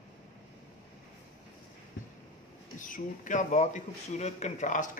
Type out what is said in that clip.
इस सूट का बहुत ही खूबसूरत कंट्रास्ट।